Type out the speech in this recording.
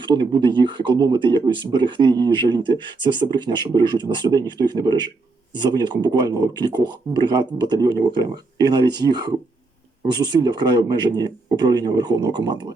Ніхто не буде їх економити, якось берегти і жаліти. Це все брехня, що бережуть у нас людей, ніхто їх не береже. За винятком буквально кількох бригад, батальйонів окремих. І навіть їх зусилля вкрай обмежені управлінням Верховного командування.